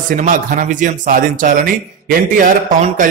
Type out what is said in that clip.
Cinema ఘన విజయం సాధించాలని ఎన్టీఆర్, పవన్ కళ్యాణ్.